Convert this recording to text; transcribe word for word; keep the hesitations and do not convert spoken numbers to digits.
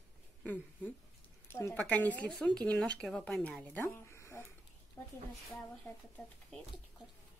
Угу. Вот Мы пока несли в сумке, немножко его помяли, да? Да, вот, вот я нашла вот эту открыточку.